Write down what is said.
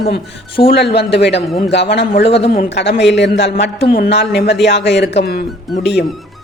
சூழல் வந்துவிடும். உன் கவனம் முழுவதும் உன் கடமையில் இருந்தால் மட்டும் உன்னால் நிம்மதியாக இருக்க முடியும்.